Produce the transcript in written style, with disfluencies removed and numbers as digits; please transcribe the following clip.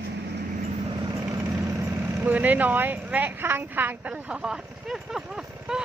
มือน้อยๆ แวะข้างทางตลอด